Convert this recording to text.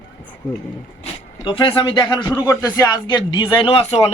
তো ফ্রেন্ডস, আমি দেখানো শুরু করতেছি। আজকের ডিজাইনও আছে অনেক।